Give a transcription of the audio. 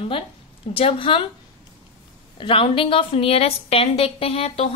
जब हम rounding of nearest 10 देखते हैं तो।